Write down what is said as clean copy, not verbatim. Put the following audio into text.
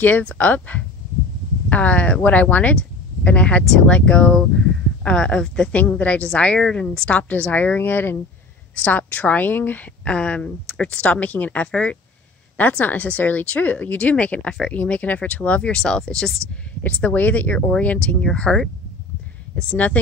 give up what I wanted, and I had to let go of the thing that I desired and stop desiring it and stop trying, or stop making an effort. That's not necessarily true. You do make an effort. You make an effort to love yourself. It's the way that you're orienting your heart. It's nothing.